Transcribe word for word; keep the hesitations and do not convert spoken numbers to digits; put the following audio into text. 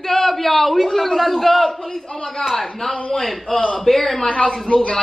Dub, y'all. We clearly got the dub. Police, oh my God, nine one one. Uh, a bear in my house is moving.